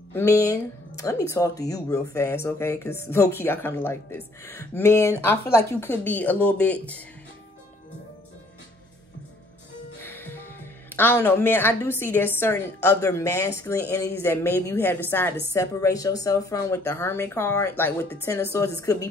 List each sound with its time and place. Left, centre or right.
0.4 s speech: centre
10.0 s speech: centre